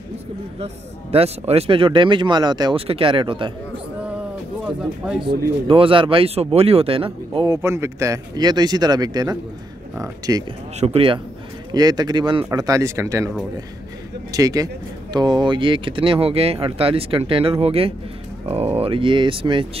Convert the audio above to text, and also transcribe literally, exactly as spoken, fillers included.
दस। और इसमें जो डैमेज माल होता है उसका क्या रेट होता है? दो हज़ार बाईस सौ बोली होता है ना, वो ओपन बिकता है। ये तो इसी तरह बिकते हैं ना। हाँ ठीक है, शुक्रिया। ये तकरीबन अड़तालीस कंटेनर हो गए, ठीक है। तो ये कितने हो गए? अड़तालीस कंटेनर हो गए। और ये इसमें।